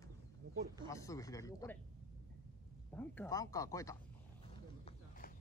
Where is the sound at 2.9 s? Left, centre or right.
Centre.